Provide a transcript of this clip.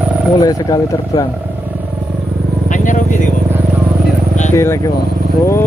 Mulai sekali terbang. Anyar opo iki, Mas? Oke lagi mau. Oh.